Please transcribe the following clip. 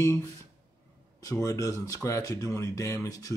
So where it doesn't scratch or do any damage to